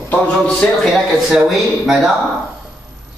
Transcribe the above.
Tangente C لقينا كتساوي ماذا؟